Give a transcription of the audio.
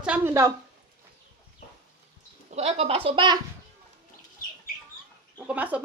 100.000 đồng. Em có mã số 3. Em có mã số.